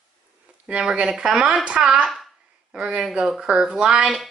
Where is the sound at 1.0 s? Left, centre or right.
Centre.